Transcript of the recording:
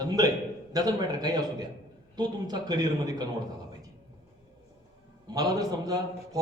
छंद आहे, doesn't matter, काही असू द्या, तो तुमचा करिअरमध्ये कन्वर्ट झाला पाहिजे. मला जर समजा.